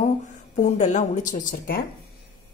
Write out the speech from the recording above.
பூண்டெல்லாம் உளிச்சு வச்சுருக்கேன்.